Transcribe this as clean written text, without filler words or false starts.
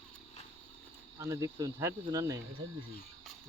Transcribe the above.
আনে দেখছুন, ছাড় দিছুন না? দিছি।